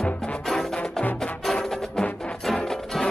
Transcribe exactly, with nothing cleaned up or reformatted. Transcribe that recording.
(no speech)